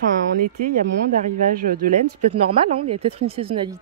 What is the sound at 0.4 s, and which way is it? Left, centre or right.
Speech, right.